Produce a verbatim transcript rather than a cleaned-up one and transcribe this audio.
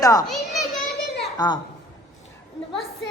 കേട്ടോ. ആ. ബസ്.